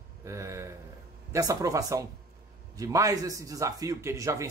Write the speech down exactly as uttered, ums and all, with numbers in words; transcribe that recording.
é, dessa aprovação, de mais esse desafio que ele já venceu.